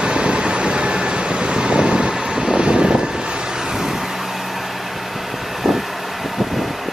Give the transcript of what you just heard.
(no speech)